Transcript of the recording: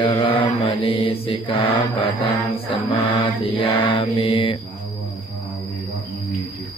Veramaṇī sikkhāpadaṃ samādiyāmi. Musāvādā veramaṇī